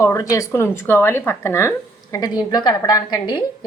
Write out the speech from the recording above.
Powder చేసుకుని ఉంచుకోవాలి పక్కన, అంటే దీంట్లో కలపడానికండి.